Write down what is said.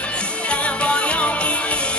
แต่บ่ยอมอีหลี